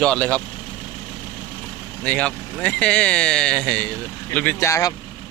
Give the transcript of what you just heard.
ยอดเลยครับ นี่ครับนี่ ลุงนินจาครับ